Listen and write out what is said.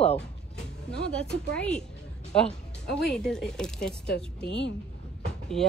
No, that's too bright. Oh wait, it fits the theme. Yeah.